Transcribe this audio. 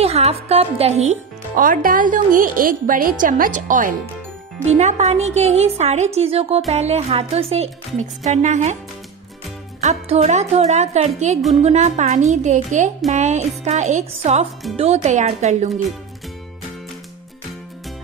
Half cup दही और डाल दूंगी एक बड़े चम्मच ऑयल। बिना पानी के ही सारे चीज़ों को पहले हाथों से मिक्स करना है। अब थोड़ा थोड़ा करके गुनगुना पानी देके मैं इसका एक सॉफ्ट डो तैयार कर लूंगी।